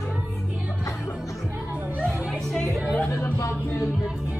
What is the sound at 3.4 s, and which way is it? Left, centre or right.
Music, left.